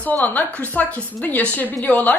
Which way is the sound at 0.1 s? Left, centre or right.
Left.